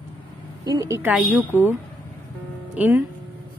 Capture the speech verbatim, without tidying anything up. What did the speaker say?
इन इकाइयों को इन।